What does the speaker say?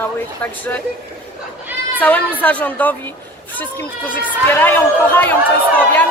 Także całemu zarządowi, wszystkim, którzy wspierają, kochają Częstochowiankę.